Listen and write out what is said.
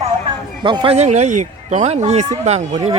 บั้งไฟยังเหลืออีกประมาณ 20 บั้งพุ้นนี่พี